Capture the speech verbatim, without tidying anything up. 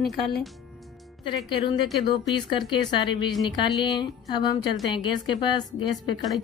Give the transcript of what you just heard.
निकालें। इस तरह करुंदे के दो पीस करके सारे बीज निकाल लिए। अब हम चलते हैं गैस के पास। गैस पे कढ़ाई।